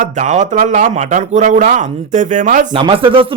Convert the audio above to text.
దావత్లల్లా mutton కూర కూడా అంతే ఫేమస్. నమస్తే దోస్తు.